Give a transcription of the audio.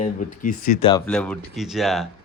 बुटकी seat आपल्या बुटकीच्या.